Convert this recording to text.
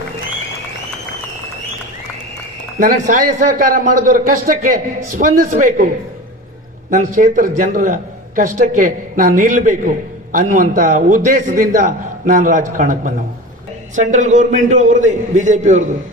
ನನಗೆ ಸಹಾಯ ಸಹಕಾರ ಮಾಡಿದವರ ಕಷ್ಟಕ್ಕೆ ಸ್ಪಂದಿಸಬೇಕು, ನನ್ನ ಕ್ಷೇತ್ರದ ಜನರ ಕಷ್ಟಕ್ಕೆ ನಾನು ನಿಲ್ಲಬೇಕು ಅನ್ನುವಂಥ ಉದ್ದೇಶದಿಂದ ನಾನು ರಾಜಕಾರಣಕ್ಕೆ ಬಂದವ. ಸೆಂಟ್ರಲ್ ಗೌರ್ಮೆಂಟು ಅವ್ರದ್ದೇ, BJP ಅವ್ರದ್ದು.